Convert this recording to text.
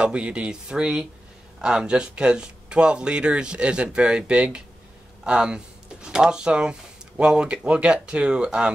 WD3, just because 12 liters isn't very big. Also, well, we'll get to